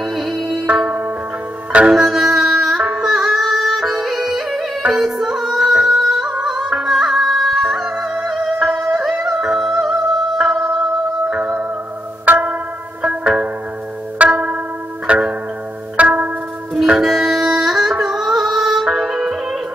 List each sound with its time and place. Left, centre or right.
0.0 s music: centre
0.8 s music: right
2.0 s music: centre
11.2 s music: centre
16.7 s music: centre